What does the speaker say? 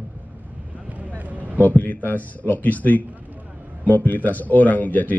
Mobilitas logistik, mobilitas orang menjadi